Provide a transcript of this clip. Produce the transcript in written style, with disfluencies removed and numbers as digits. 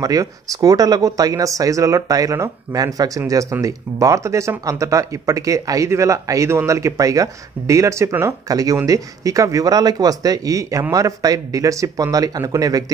మరియు స్కూటర్లకు తగిన సైజులలో టైర్లను మ్యానుఫ్యాక్చరింగ్ చేస్తుంది. భారతదేశం అంతటా ఇప్పటికే 5500కి పైగా డీలర్షిప్లను కలిగి ఉంది. ఇక వివరాలకి వస్తే ఈ MRF tyre dealership పొందాలి అనుకునే వ్యక్తి.